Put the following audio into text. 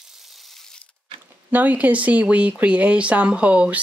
Now you can see we create some holes.